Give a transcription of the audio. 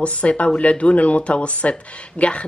المتوسطة ولا دون المتوسط كاع.